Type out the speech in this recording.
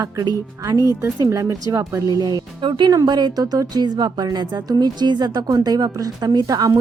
काकडी आणि इथं सिमला मिरची वापरलेली आहे. शेवटी नंबर येतो तो चीज वापरण्याचा. तुम्ही चीज आता कोणताही वापरू शकता. मी तर अमूल.